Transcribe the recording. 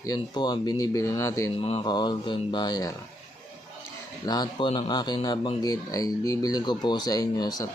Yan po ang binibili natin, mga ka-all buyer. Lahat po ng aking nabanggit ay bibili ko po sa inyo sa